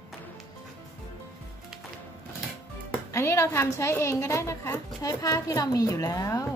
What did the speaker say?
อันนี้เราทำใช้เองก็ได้นะคะ ใช้ผ้าที่เรามีอยู่แล้ว